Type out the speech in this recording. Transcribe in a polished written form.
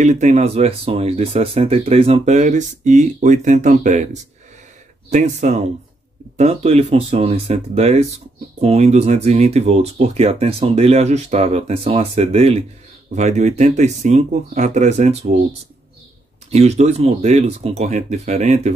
Ele tem nas versões de 63 amperes e 80 amperes. Tensão, tanto ele funciona em 110 como em 220 volts, porque a tensão dele é ajustável. A tensão AC dele vai de 85 a 300 volts. E os dois modelos com corrente diferente.